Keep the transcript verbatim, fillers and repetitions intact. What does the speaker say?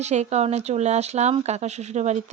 সেই কারণে চলে আসলাম কাকা শ্বশুরের বাড়িতে।